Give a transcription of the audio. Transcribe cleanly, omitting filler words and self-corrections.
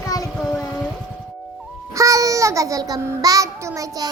Hello guys, welcome back to my channel.